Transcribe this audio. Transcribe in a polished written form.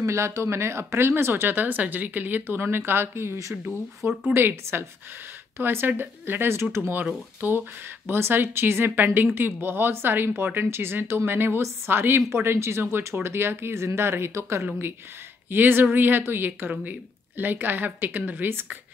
मिला तो मैंने अप्रैल में सोचा था सर्जरी के लिए, तो उन्होंने कहा कि you should do for today itself. तो I said let us do tomorrow. तो बहुत सारी चीज़ें पेंडिंग थी, बहुत सारी इंपॉर्टेंट चीज़ें, तो मैंने वो सारी इंपॉर्टेंट चीज़ों को छोड़ दिया कि ज़िंदा रही तो कर लूँगी, ये ज़रूरी है तो ये करूँगी। Like I have taken the risk.